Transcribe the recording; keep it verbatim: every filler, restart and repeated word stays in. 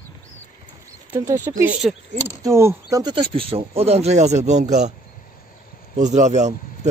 Ten to jeszcze piszczy. I tu, tamte też piszczą. Od Andrzeja z Elbląga. Pozdrawiam.